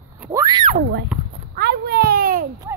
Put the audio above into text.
Wow! I win!